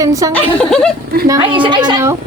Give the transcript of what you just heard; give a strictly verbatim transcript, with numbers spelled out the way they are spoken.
Sang ng Ay, isa- ay, isa- ano?